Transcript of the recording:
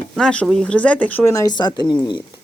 Нащо ви їх гризете, якщо ви навіть сати не вмієте?